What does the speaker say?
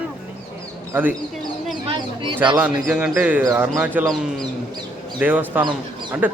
అది చాలా నిజంగా అంటే అరుణాచలం దేవస్థానం అంటే.